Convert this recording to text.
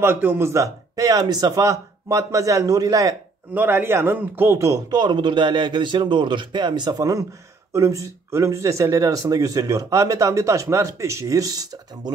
Baktığımızda Peyami Safa, Matmazel Noralia'nın koltuğu. Doğru mudur değerli arkadaşlarım? Doğrudur. Peyami Safa'nın ölümsüz eserleri arasında gösteriliyor. Ahmet Hamdi Taşpınar, Beşehir. Zaten bunu